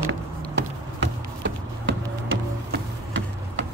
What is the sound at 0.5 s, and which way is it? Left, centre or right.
Music, right.